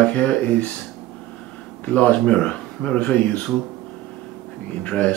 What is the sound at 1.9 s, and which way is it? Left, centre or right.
Speech, left.